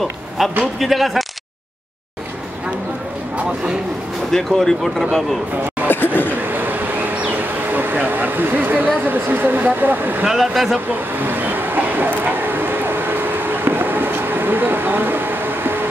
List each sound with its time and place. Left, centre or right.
0.4 s speech: centre
4.3 s speech: centre
5.9 s speech: left
6.4 s a sound: right
10.2 s speech: centre
10.9 s vehicle: right